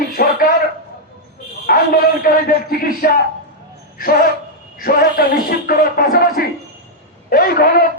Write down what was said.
সরকার আন্দোলনকারীদের চিকিৎসা সহায়তা নিশ্চিত করার পাশাপাশি এই গণ।